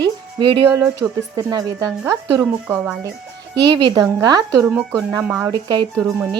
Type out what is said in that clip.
వీడియోలో చూపిస్తున్న విధంగా తురుముకోవాలి. ఈ విధంగా తురుముకున్న మామిడికాయ తురుముని.